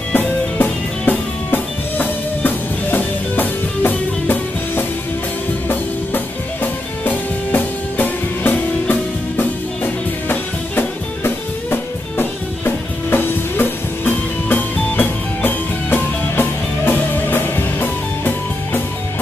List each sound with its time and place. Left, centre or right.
0.1 s music: left
10.2 s music: left